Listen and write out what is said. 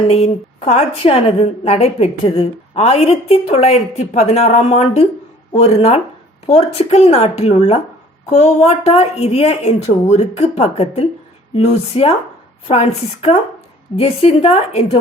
அன்னையின் காட்சியானது நடைபெற்றது. 1916ஆம் ஆண்டு ஒரு நாள் போர்ச்சுகல் நாட்டில் உள்ள கோவாட்டா இரியா என்ற ஊருக்கு பக்கத்தில் லூசியா, பிரான்சிஸ்கா, ஜெசிந்தா என்ற